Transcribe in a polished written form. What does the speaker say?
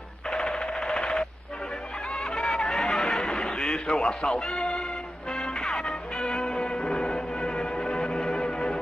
Isso é um assalto.